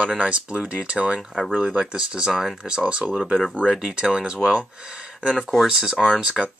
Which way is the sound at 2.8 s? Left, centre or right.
Right.